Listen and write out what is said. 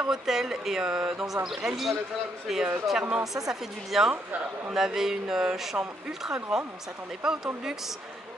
Hôtel et dans un vrai lit et clairement ça fait du bien. On avait une chambre ultra grande, on s'attendait pas autant de luxe.